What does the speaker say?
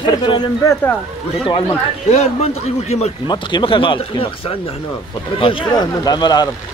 المباتة. فرتوا على المنطق. إيه المنطق يقول كيما المنطق كيما كان غلط كيما ناقص عندنا حنا. ما كانش خلاه المنطق. لا ما العرب.